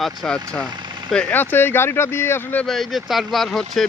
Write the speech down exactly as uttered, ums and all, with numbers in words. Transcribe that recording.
আচ্ছা আচ্ছা, তো আচ্ছা, এই গাড়িটা দিয়ে আসলে এই যে চাষবাস হচ্ছে।